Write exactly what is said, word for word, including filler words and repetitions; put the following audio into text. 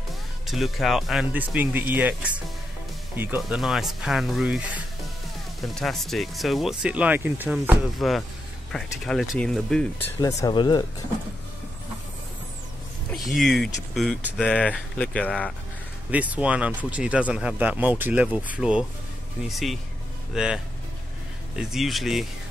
to look out. And this being the E X, you got the nice pan roof. Fantastic. So what's it like in terms of uh, practicality in the boot? Let's have a look. Huge boot there, look at that. This one unfortunately doesn't have that multi-level floor. Can you see there? There's usually